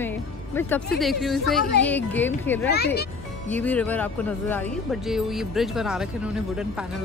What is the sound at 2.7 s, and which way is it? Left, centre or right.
Speech, left.